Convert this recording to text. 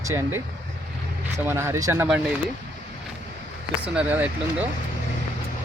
చేయండి. సో మన హరీష్ అన్న బండి ఇది, చూస్తున్నారు కదా ఎట్లుందో.